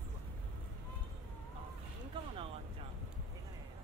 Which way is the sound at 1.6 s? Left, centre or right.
Right.